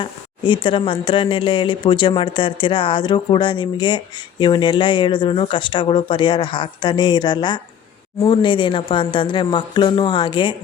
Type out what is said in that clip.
ಈ ಥರ ಮಂತ್ರನೆಲ್ಲ ಹೇಳಿ ಪೂಜೆ ಮಾಡ್ತಾ ಇರ್ತೀರ, ಆದರೂ ಕೂಡ ನಿಮಗೆ ಇವನ್ನೆಲ್ಲ ಹೇಳಿದ್ರೂ ಕಷ್ಟಗಳು ಪರಿಹಾರ ಆಗ್ತಾನೇ ಇರಲ್ಲ. ಮೂರನೇದೇನಪ್ಪ ಅಂತಂದರೆ ಮಕ್ಕಳೂ ಹಾಗೆ.